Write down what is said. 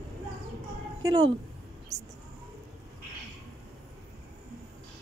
Gel oğlum. Pist.